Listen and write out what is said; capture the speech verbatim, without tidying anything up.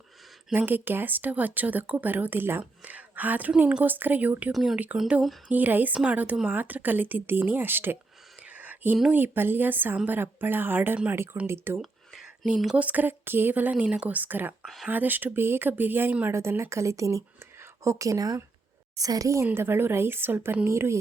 ನನಗೆ gas stove ಹಚ್ಚೋದಕ್ಕೂ ಬರೋದಿಲ್ಲ. ಆದರೂ ನಿನಗೋಸ್ಕರ ಯೂಟ್ಯೂಬ್ ನೋಡಿಕೊಂಡು ಈ ರೈಸ್ ಮಾಡೋದು ಮಾತ್ರ ಕಲಿತಿದ್ದೀನಿ ಅಷ್ಟೆ. ಇನ್ನು ಈ ಪಲ್ಯ, ಸಾಂಬಾರು, ಹಪ್ಪಳ ಆರ್ಡರ್ ಮಾಡಿಕೊಂಡಿದ್ದು ನಿನಗೋಸ್ಕರ, ಕೇವಲ ನಿನಗೋಸ್ಕರ. ಆದಷ್ಟು ಬೇಗ ಬಿರಿಯಾನಿ ಮಾಡೋದನ್ನು ಕಲಿತೀನಿ, ಓಕೆನಾ? ಸರಿ ಎಂದವಳು ರೈಸ್ ಸ್ವಲ್ಪ ನೀರು.